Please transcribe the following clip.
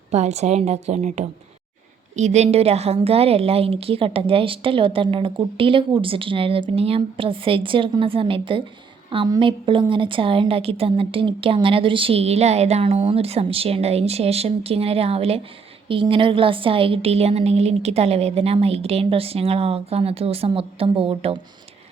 പാൽ ചായ ഉണ്ടാക്കുകയാണ് കേട്ടോ. ഇതെന്റെ ഒരു അഹങ്കാരമല്ല, എനിക്ക് കട്ടൻ ചായ ഇഷ്ടമില്ലാത്തതുകൊണ്ടാണ്. കുട്ടിയിലൊക്കെ കുടിച്ചിട്ടുണ്ടായിരുന്നു. പിന്നെ ഞാൻ പ്രസവിച്ച് കിടക്കുന്ന സമയത്ത് അമ്മ എപ്പോഴും ഇങ്ങനെ ചായ ഉണ്ടാക്കി തന്നിട്ട് എനിക്ക് അങ്ങനെ അതൊരു ശീലമായതാണോ എന്നൊരു സംശയമുണ്ട്. അതിന് ശേഷം എനിക്കിങ്ങനെ രാവിലെ ഇങ്ങനെ ഒരു ഗ്ലാസ് ചായ കിട്ടിയില്ല എന്നുണ്ടെങ്കിൽ എനിക്ക് തലവേദന, മൈഗ്രെയിൻ പ്രശ്നങ്ങളാകെ അന്നത്തെ ദിവസം മൊത്തം പോകും കേട്ടോ.